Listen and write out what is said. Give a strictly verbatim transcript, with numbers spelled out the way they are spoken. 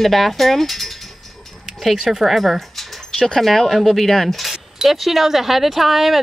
The bathroom takes her forever. She'll come out and we'll be done. If she knows ahead of time.